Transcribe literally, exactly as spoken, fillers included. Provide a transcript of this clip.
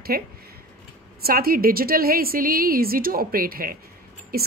है। साथ ही डिजिटल है, इसीलिए easy to operate है। इस।